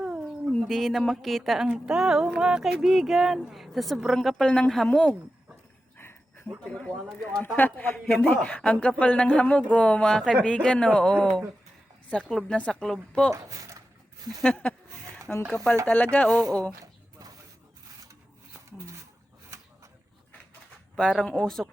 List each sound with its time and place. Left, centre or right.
0.0 s a sound: centre
0.5 s speech: centre
1.6 s speech: centre
7.3 s speech: left
13.3 s speech: right
14.4 s speech: centre
16.8 s a sound: right
20.9 s speech: centre